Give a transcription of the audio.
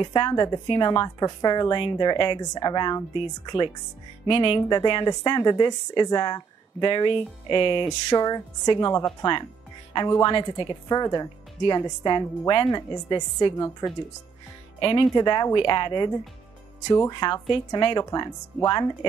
We found that the female moth prefer laying their eggs around these clicks, meaning that they understand that this is a very sure signal of a plant. And we wanted to take it further. Do you understand when is this signal produced? Aiming to that, we added two healthy tomato plants. One